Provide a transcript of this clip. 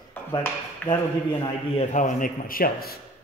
But that'll give you an idea of how I make my shells.